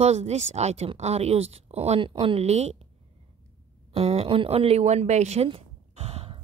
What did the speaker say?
Because this item are used on only one patient.